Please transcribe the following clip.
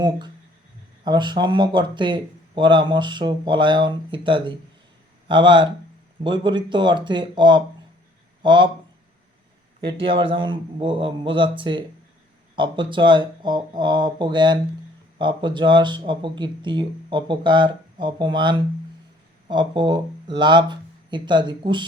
মুখ। আবার সম্যক অর্থে পরামর্শ, পলায়ন ইত্যাদি। আবার বৈপরীত্য অর্থে অপ, অপ এটি আবার যেমন বোঝাচ্ছে অপচয়, অপজ্ঞান, অপযশ, অপকীর্তি, অপকার, অপমান, অপলাভ ইত্যাদি।